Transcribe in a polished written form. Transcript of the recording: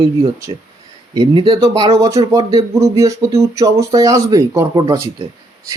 তৈরি হচ্ছে। এমনিতে তো 12 বছর পর দেবগুরু বৃহস্পতি উচ্চ অবস্থায় আসবেই কর্কট রাশিতে।